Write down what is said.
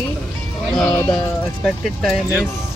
The expected time is